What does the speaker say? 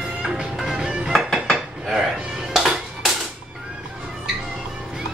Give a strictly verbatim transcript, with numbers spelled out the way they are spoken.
All right.